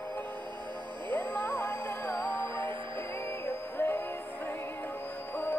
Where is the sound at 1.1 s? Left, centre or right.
Left.